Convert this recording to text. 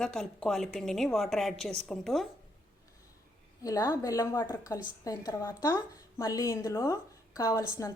కలుపుకోవాలి పిండిని water add చేసుకుంటూ. ఇలా బెల్లం వాటర్ కలిసిపోయిన తర్వాత మళ్ళీ ఇందులో కావలసినంత.